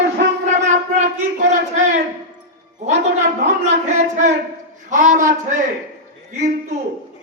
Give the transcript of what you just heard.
সংগ্রামে আপনারা কি করেছেন, কতটা মামলা খেয়েছেন, সব আছে। কিন্তু